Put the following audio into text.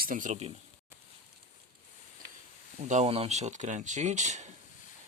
Z tym zrobimy. Udało nam się odkręcić.